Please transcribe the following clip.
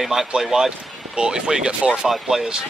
Might play wide, but if we get 4 or 5 players